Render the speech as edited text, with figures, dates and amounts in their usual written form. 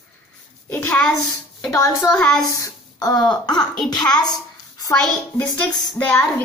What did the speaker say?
It has 5 districts. They are